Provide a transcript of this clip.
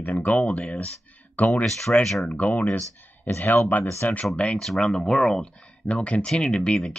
Than gold is. Gold is treasured. Gold is held by the central banks around the world, and that will continue to be the